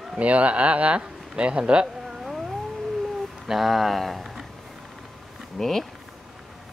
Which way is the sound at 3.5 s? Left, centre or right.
Centre.